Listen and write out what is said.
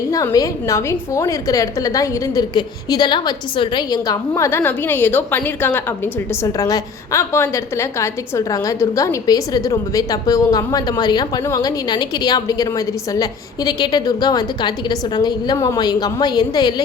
எல்லாமே நவீன் ஃபோன் இருக்கிற இடத்துல தான் இருந்திருக்கு. இதெல்லாம் வச்சு சொல்கிறேன், எங்கள் அம்மா தான் நவீனை ஏதோ பண்ணியிருக்காங்க அப்படின்னு சொல்லிட்டு சொல்கிறாங்க. அப்போ அந்த இடத்துல கார்த்திக் சொல்கிறாங்க, துர்கா நீ பேசுகிறது ரொம்பவே தப்பு, உங்கள் அம்மா அந்த மாதிரிலாம் பண்ணுவாங்க நீ நினைக்கிறியா அப்படிங்கிற மாதிரி சொல்ல, இதை கேட்ட துர்கா வந்து கார்த்திகிட்ட சொல்கிறாங்க, இல்லை மாமா எங்கள் அம்மா எந்த எல்லை